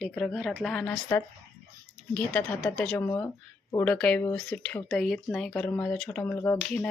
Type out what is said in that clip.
लेकरं घरात लहान असतात, घेतात हातात, त्याच्यामुळं एवढं काही व्यवस्थित ठेवता येत नाही, कारण माझा छोटा मुलगा घेणार.